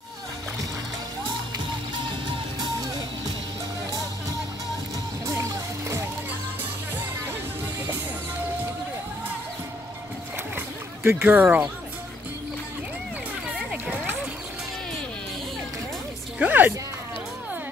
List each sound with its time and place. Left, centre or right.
2.0 s music: right
5.2 s music: right
10.5 s splash: right
11.2 s speech: centre
13.7 s music: centre
16.3 s a sound: right